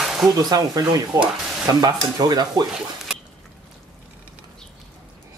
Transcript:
咕嘟3、5分钟以后啊，咱们把粉条给它和一和。